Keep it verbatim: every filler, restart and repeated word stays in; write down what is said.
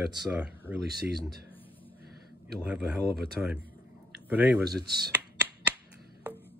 That's uh, really seasoned. You'll have a hell of a time. But anyways, it's